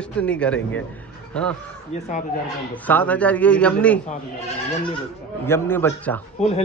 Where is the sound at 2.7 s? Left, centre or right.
Centre.